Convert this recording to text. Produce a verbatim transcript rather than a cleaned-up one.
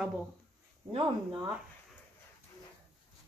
Trouble. No, I'm not.